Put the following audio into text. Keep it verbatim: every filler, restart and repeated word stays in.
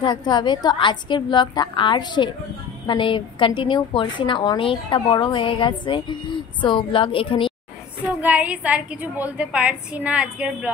থাকতে হবে। তো আজকের ব্লগটা আর সে মানে কন্টিনিউ করছি না, অনেকটা বড় হয়ে গেছে। সো ব্লগ এখানেই। সো গাইস, আর কিছু বলতে পারছি না আজকের ব্লগ।